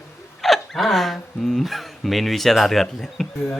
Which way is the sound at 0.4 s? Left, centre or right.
Centre.